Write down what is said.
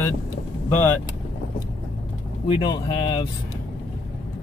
But we don't have.